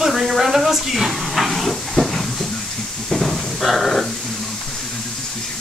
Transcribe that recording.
Ring around a husky.